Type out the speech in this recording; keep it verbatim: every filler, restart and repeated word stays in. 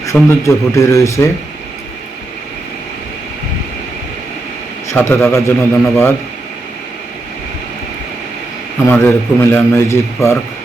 সৌন্দর্য ফুটে রয়েছে। সাথে থাকার জন্য ধন্যবাদ। আমাদের কুমিল্লা মিউজিক পার্ক।